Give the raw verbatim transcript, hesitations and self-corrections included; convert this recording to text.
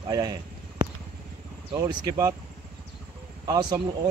आया है। तो और इसके बाद आज हम लोग और।